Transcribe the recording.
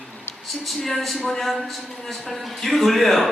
17년, 15년, 16년, 18년 뒤로 돌려요.